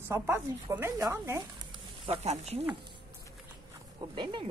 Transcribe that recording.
Só o pozinho, ficou melhor, né? Socadinho. Ficou bem melhor.